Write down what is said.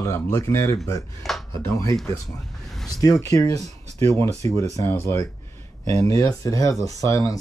That I'm looking at it, but I don't hate this one. Still curious, still want to see what it sounds like. And yes, it has a silent.